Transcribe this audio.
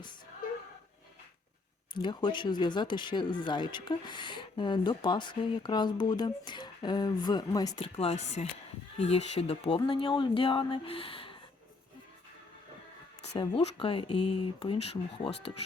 Я хочу зв'язати ще зайчика. До Пасхи якраз буде. В майстер-класі є ще доповнення у Діани. Це вушка і по-іншому хвостик.